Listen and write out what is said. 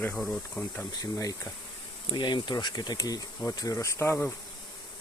Перегородку, вон там сімейка. Ну, я їм трошки такий отвір оставив.